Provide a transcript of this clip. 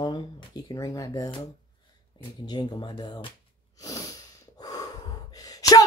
Like you can ring my bell. You can jingle my bell. Show